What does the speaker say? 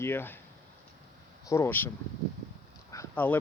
Є хорошим. Але